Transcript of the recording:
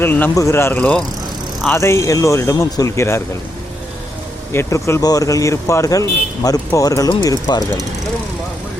நம்புகிறார்களோ அதை எல்லோரிடமும் சொல்கிறார்கள். ஏற்றுக்கொள்பவர்கள் இருப்பார்கள், மறுப்பவர்களும் இருப்பார்கள்.